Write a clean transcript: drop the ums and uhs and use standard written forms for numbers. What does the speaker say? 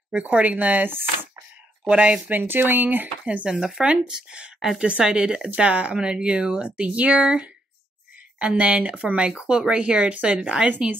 Recording this. What I've been doing is in the front. I've decided that I'm going to do the year. And then for my quote right here, I decided I just need